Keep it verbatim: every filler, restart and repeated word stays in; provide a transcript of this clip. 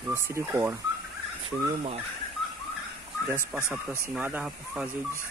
Duas siricora. Fêmea e o macho. Se desse pra se aproximar, dava pra fazer o